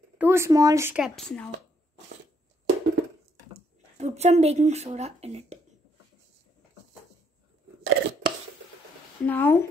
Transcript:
Two small steps now. Put some baking soda in it. Now.